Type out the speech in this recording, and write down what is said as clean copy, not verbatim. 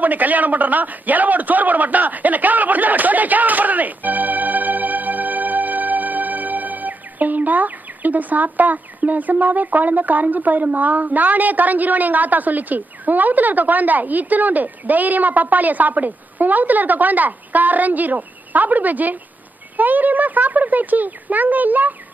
பண்ணி கல்யாணம் பண்றேன்னா இலை போட்டு சோறு போட மாட்டான். என்ன கேவலப்படுத்த, கேவலப்படுத்த. ஏண்டா இத சாப்பிட்டா நெசமாவே குழந்தை கரைஞ்சு போயிருமா? நானே கரைஞ்சிருவேன்னு எங்க ஆத்தா சொல்லிச்சு. உன் வவுத்துல இருக்க குழந்தை இத்துணுண்டு தைரியமா பப்பாளிய சாப்பிடு. உன் வவுத்துல இருக்க குழந்தை கரைஞ்சிரும். சாப்பிடு பேச்சு. தைரியமா சாப்பிடு பேச்சு. நாங்க இல்ல.